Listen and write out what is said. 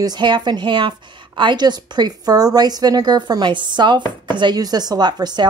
Use half and half. I just prefer rice vinegar for myself because I use this a lot for salad.